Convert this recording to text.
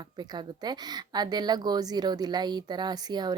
ಹಾಕಬೇಕಾಗುತ್ತೆ. ಅದೆಲ್ಲ ಗೋಜು ಇರೋದಿಲ್ಲ. ಈ ಥರ ಹಸಿ ಅವರೆ.